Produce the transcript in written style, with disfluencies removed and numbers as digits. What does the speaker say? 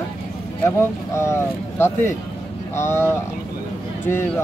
এবং তাতে যে।